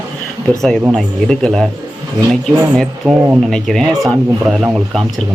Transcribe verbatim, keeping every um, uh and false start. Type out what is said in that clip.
பெருசாக எதுவும் நான் எடுக்கலை. இன்றைக்கும் நேற்றும் நினைக்கிறேன் சாமி கும்பிட்றதெல்லாம் உங்களுக்கு காமிச்சிருக்கேன்.